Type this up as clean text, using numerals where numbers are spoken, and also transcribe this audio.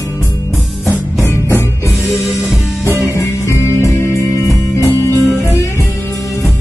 (no speech)